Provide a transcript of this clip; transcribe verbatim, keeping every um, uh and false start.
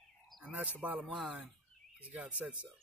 And that's the bottom line, because God said so.